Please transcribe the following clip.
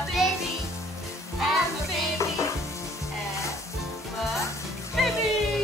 Baby, I'm a baby, I'm a baby.